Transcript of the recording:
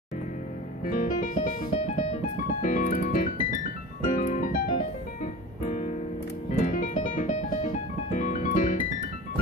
(no speech)